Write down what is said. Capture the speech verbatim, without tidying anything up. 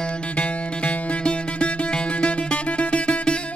(no speech)